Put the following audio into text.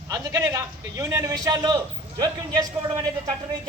అందుకని యూనియన్ విషయాల్లో జోక్యం చేసుకోవడం అనేది చట్టరీత్యా.